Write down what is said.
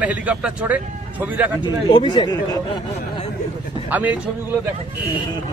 Helicopter চড়ে ছবি দেখাচ্ছি অভিষেক। আমি এই ছবিগুলো দেখাচ্ছি।